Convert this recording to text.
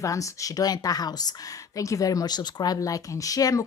Evans, she don't enter house. Thank you very much. Subscribe, like, and share.